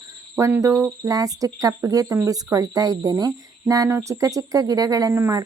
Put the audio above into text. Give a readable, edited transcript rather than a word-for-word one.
ಒಂದು ಪ್ಲಾಸ್ಟಿಕ್ ಕಪ್ಗೆ ತುಂಬಿಸ್ಕೊಳ್ತಾ ಇದ್ದೇನೆ. ನಾನು ಚಿಕ್ಕ ಚಿಕ್ಕ ಗಿಡಗಳನ್ನು.